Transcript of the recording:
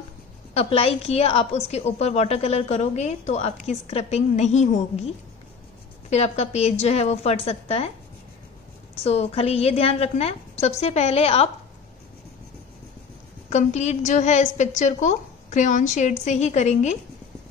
Apply किया आप उसके ऊपर वाटर कलर करोगे तो आपकी स्क्रैपिंग नहीं होगी, फिर आपका पेज जो है वो फट सकता है। सो खाली ये ध्यान रखना है। सबसे पहले आप कंप्लीट जो है इस पिक्चर को क्रेयॉन शेड से ही करेंगे।